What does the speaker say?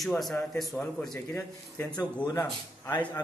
Issue आसा ते solve करचे, कित्याक तेंचो घोव ना आयज.